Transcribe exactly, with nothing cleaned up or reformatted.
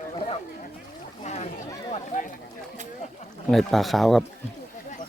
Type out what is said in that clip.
ในป่าขาวครับ